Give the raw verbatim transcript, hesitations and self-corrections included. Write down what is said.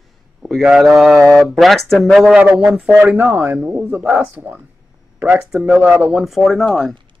We got uh, Braxton Miller out of one forty-nine. What was the last one? Braxton Miller out of one forty-nine.